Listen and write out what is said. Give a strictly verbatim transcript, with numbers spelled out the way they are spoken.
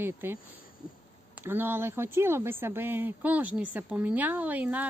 Ну, але хотіло би, аби кожні ся поміняли і навіть.